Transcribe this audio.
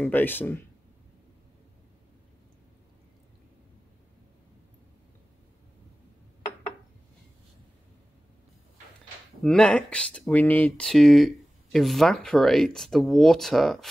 Basin. Next, we need to evaporate the water